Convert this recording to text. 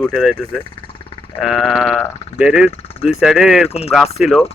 উঠে যাইতেছে। বেরির দুই সাইডে এরকম গাছ ছিল।